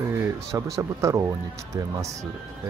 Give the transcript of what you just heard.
しゃぶしゃぶ太郎に来てます。